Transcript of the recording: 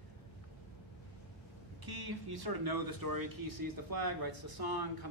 Key, you sort of know the story. Key sees the flag, writes the song, comes.